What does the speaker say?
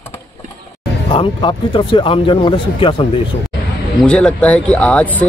आपकी तरफ से आम जनमानस को क्या संदेश हो? मुझे लगता है कि आज से